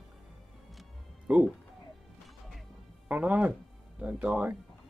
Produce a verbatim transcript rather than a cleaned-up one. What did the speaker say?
Ooh. Oh no! Don't die.